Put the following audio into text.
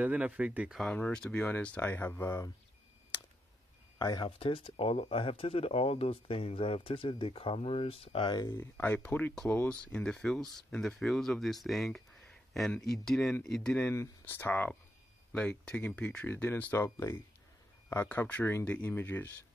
Doesn't affect the cameras, to be honest. I have tested all those things. I have tested the cameras. I put it close in the fields of this thing, and it didn't stop like taking pictures. It didn't stop like capturing the images.